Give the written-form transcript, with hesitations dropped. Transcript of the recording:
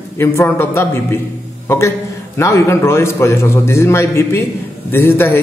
in front of the VP. Okay, now you can draw its projection. So this is my VP, this is the